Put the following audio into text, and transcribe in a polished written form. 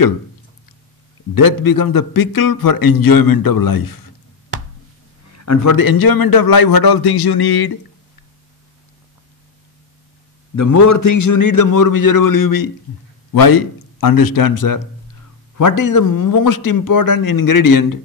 Death becomes the pickle for enjoyment of life. And for the enjoyment of life, what all things you need? The more things you need, the more miserable you be. Why? Understand, sir. What is the most important ingredient?